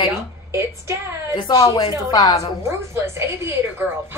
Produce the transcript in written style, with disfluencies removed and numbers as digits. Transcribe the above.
Yup, it's Dad. It's always the father. Ruthless aviator girl.